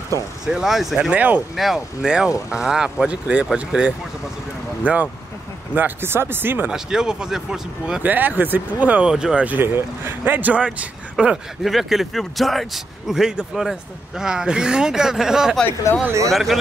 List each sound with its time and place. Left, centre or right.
0.5 s a man's voice: centre
1.1 s speech: right
1.6 s speech: centre; by 6.7 s right
6.7 s speech: centre
8.0 s speech: right
9.0 s speech: centre
9.8 s speech: right; by 11.3 s centre
11.6 s a man's voice: centre